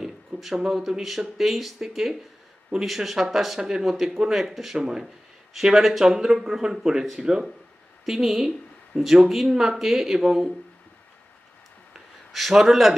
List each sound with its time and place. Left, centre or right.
0.0 s a sound: centre
0.6 s speech: centre
4.7 s speech: centre
5.0 s speech: centre
12.3 s speech: centre